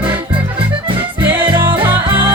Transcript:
Zbierała.